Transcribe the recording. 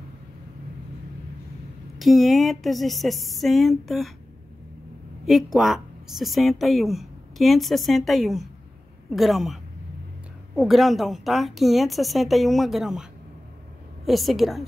564, 61, 561 grama. O grandão, tá? 561 grama. Esse grande.